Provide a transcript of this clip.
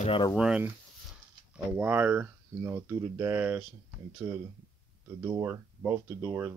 I got to run a wire, through the dash into the door, both the doors.